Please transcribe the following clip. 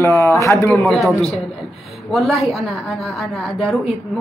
حد من مراتاته؟ والله أنا ده رؤية.